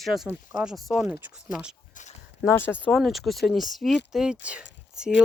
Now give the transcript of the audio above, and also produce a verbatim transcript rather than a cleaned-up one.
Зараз вам покажу сонечко наше. Наше сонечко сьогодні світить цілий.